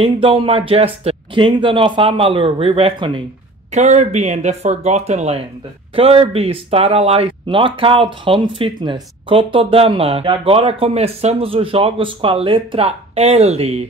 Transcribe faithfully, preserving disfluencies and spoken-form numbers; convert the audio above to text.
Kingdom Majestic, Kingdom of Amalur Re-Reckoning, Kirby and the Forgotten Land, Kirby Star Allies, Knockout Home Fitness, Kotodama. E agora começamos os jogos com a letra L.